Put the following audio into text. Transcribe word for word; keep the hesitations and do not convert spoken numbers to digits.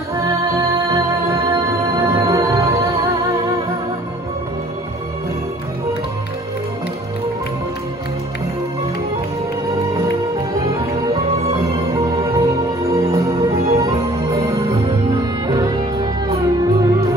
(no speech)